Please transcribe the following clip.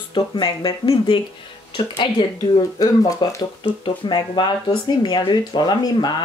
Meg, mert mindig csak egyedül önmagatok tudtok megváltozni, mielőtt valami más.